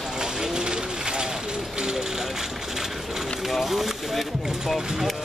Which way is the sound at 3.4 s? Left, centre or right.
Centre.